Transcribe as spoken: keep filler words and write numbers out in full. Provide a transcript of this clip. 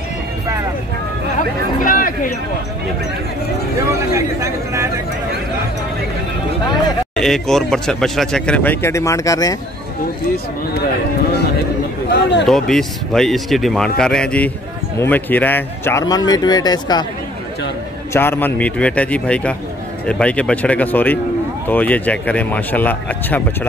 ये देखिए, एक और बछड़ा चेक करें। भाई क्या डिमांड कर रहे हैं? दो बीस मांग रहा है। दो बीस भाई इसकी डिमांड कर रहे हैं जी। मुंह में खीरा है, चार मन मीट वेट है इसका, चार चार मन मीट वेट है जी भाई का, भाई के बछड़े का सॉरी। तो ये चेक करें, माशाल्लाह अच्छा बछड़ा।